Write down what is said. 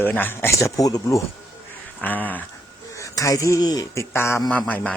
อะนะแอดจะพูดรวมๆใครที่ติดตามมาใหม่